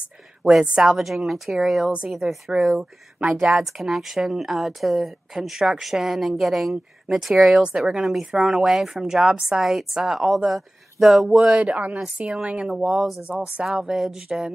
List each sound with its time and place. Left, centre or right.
0.5 s speech: centre
11.5 s speech: right
12.6 s speech: centre
13.2 s speech: right
13.7 s a sound: centre